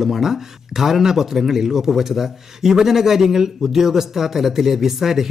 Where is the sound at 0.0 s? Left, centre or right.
Centre.